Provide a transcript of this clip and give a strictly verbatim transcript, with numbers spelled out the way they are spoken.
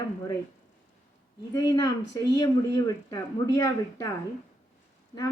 முறை. இதை நாம் செய்ய முடியவிட்டா முடியாவிட்டால். நாம்.